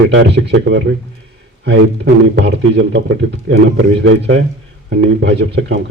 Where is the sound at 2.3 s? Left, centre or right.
Right.